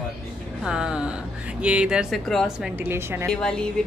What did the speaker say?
हाँ, ये इधर से क्रॉस वेंटिलेशन है। ये वाली।